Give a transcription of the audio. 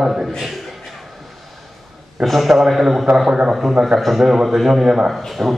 El delito. Esos chavales que les gusta la juerga nocturna, el cachondeo, el botellón y demás, ¿les gusta?